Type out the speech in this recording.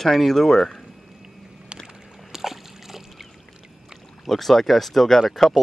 Tiny lure. Looks like I still got a couple